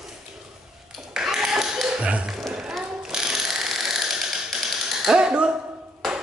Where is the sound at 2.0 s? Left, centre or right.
Right.